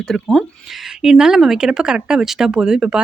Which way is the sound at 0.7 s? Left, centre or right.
Centre.